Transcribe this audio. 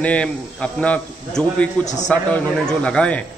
ने अपना जो भी कुछ हिस्सा था उन्होंने जो लगाए।